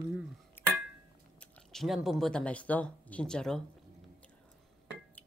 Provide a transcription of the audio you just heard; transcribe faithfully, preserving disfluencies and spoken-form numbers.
음. 지난번보다 맛있어, 진짜로.